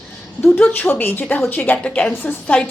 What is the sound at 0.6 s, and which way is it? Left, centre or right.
A woman's voice, left.